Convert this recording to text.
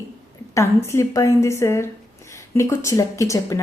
Tongue slip అయింది sir. నీకు చిలక్కి చెప్పిన.